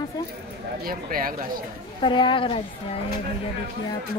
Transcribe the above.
से? ये हम प्रयागराज से आए। प्रयागराज से आए हैं भैया। देखिए आप लोग।